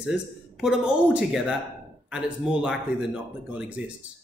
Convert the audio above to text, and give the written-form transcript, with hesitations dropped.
Put them all together, and it's more likely than not that God exists.